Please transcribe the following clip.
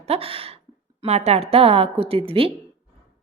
ಮಾತಾಡ್ತಾ ಕೂತಿದ್ವಿ.